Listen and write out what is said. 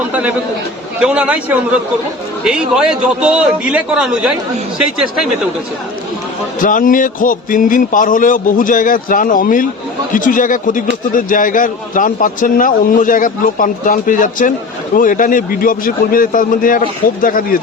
নেবে কেউ না নাই, সে অনুরোধ করব। এই ভয়ে যত ডিলে করানো যায় সেই চেষ্টাই মেতে উঠেছে। ত্রাণ নিয়ে ক্ষোভ, 3 দিন পার হলেও বহু জায়গায় ত্রাণ অমিল, কিছু জায়গায় ক্ষতিগ্রস্তদের জায়গায় ত্রাণ পাচ্ছেন না, অন্য জায়গায় লোক ত্রাণ পেয়ে যাচ্ছেন এবং এটা নিয়ে বিডিও অফিসের কর্মীদের তার মধ্যে একটা ক্ষোভ দেখা দিয়েছে।